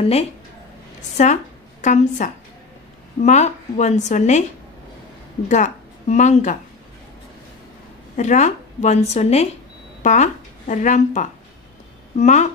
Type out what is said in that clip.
0 ಸ ಕಂಸ, ಮ 1 0 ಗ ಮಂಗ, ರ 1 0 ಪ ರಂಪ, ಮ.